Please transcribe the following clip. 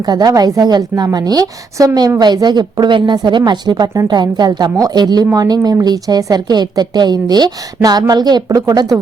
కదా వైజాగ్ వెళ్తున్నామని. సో మేము వైజాగ్ ఎప్పుడు వెళ్ళినా సరే మచిలీపట్నం ట్రైన్కి వెళ్తాము. ఎర్లీ మార్నింగ్ మేము రీచ్ అయ్యేసరికి 8:30 అయింది. నార్మల్గా ఎప్పుడు కూడా